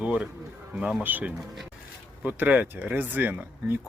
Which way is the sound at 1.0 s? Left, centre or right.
Right.